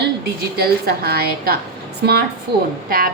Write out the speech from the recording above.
Digital ಸಹಾಯಕ, smartphone, tablet.